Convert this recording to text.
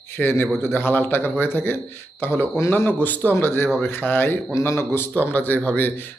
খেয়ে নেব। যদি হালাল টাকার হয়ে থাকে তাহলে অন্যান্য গোস্ত আমরা যেভাবে খাই, অন্যান্য গোস্ত আমরা যেভাবে